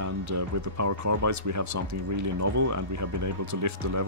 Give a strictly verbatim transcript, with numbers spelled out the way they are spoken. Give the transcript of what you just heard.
And uh, with the Power Carbides, we have something really novel, and we have been able to lift the level.